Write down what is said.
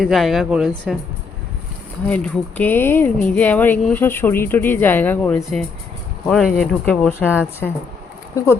জায়গা করেছে, তাই ঢুকে নিজে আবার এগুলো সব সরিয়ে টরিয়ে জায়গা করেছে। ওর এই যে ঢুকে বসে আছে। তুই।